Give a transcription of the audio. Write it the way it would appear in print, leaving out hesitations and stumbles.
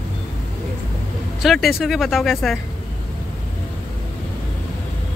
चलो टेस्ट करके बताओ कैसा है।